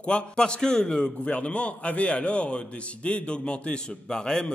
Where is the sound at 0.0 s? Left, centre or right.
Left.